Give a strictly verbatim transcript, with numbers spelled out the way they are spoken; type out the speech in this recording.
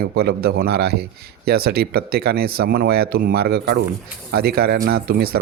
उपलब्ध होणार आहे. यासाठी प्रत्येकाने समन्वयातून मार्ग काढून अधिकाऱ्यांना तुम्ही सर्व.